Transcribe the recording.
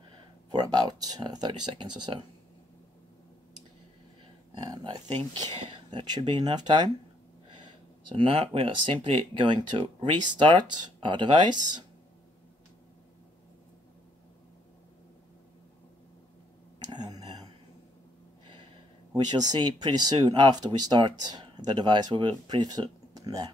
for about 30 seconds or so. And I think that should be enough time. So now we are simply going to restart our device. And we shall see pretty soon after we start the device, we will pretty soon, nah,